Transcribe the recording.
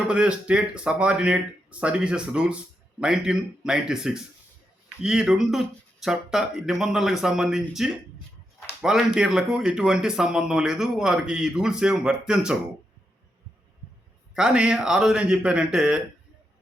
Pradesh State Subordinate Services Rules 1996. ఈ రెండు చట్ట నిబంధనలకు సంబంధించి వాలంటీర్లకు ఎటువంటి సంబంధం లేదు, వారికి ఈ రూల్స్ ఏం వర్తించవు. కానీ ఆ రోజు నేను చెప్పానంటే,